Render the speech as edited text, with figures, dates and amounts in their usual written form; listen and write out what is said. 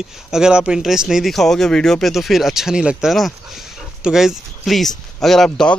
अगर आप इंटरेस्ट नहीं दिखाओगे वीडियो पे तो फिर अच्छा नहीं लगता है ना। तो गाइज़ प्लीज़ अगर आप डॉग